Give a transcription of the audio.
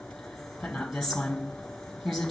But not this one. Here's a